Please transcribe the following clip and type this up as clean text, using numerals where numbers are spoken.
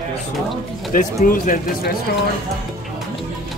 So this proves that this restaurant.